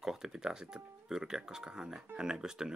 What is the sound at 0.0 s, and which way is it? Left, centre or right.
Speech, centre.